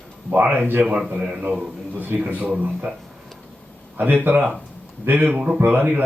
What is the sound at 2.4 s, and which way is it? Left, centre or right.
Speech, right.